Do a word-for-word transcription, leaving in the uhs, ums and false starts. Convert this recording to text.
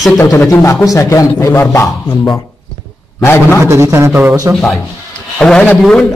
ستة وتلاتين معكوسها كام؟ هيبقى أربعة. أربعة. معايا يا جماعة؟ الحتة دي تاني طب يا باشا. طيب هو هنا بيقول.